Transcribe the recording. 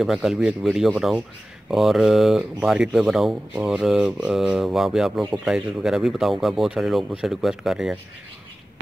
मैं कल भी एक वीडियो बनाऊं और मार्केट में बनाऊं और वहाँ पे आप लोगों को प्राइसेस वगैरह भी बताऊंगा। बहुत सारे लोग मुझसे रिक्वेस्ट कर रहे हैं।